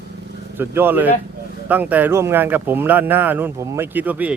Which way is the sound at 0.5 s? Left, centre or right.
Centre.